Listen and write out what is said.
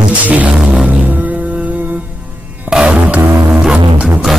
ছিলাম আমি, আরো দূর অন্ধকার।